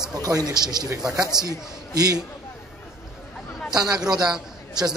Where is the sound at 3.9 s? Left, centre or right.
Right.